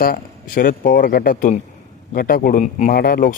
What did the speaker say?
आता शरद पवार गटाकडून माढा.